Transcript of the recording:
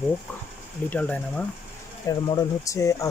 বুক little dynamo. এর model হচ্ছে।